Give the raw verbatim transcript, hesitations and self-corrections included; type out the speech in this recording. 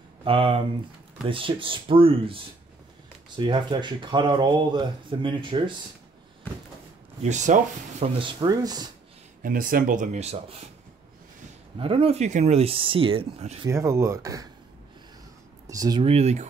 Um, they ship sprues, so you have to actually cut out all the, the miniatures yourself from the sprues and assemble them yourself. And I don't know if you can really see it, but if you have a look, this is really cool.